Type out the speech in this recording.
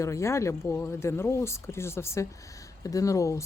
Рояль або Еден Роуз, скоріш за все, Еден Роуз.